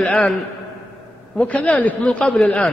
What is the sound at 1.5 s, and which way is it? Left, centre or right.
Speech, left.